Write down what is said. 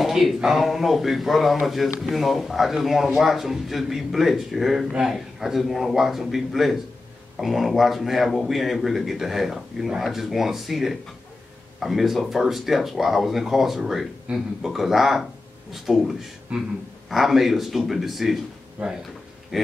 Kids, man. I don't know, big brother. I'ma just, you know, I just want to watch them just be blessed, you heard me? Right. I just want to watch them be blessed. I want to watch them have what we ain't really get to have. You know, I just want to see that. I miss her first steps while I was incarcerated because I was foolish. I made a stupid decision. Right.